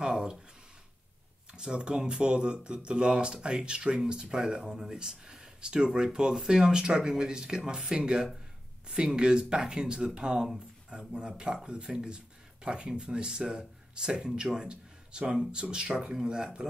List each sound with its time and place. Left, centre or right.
0.0 s speech: centre
1.5 s speech: centre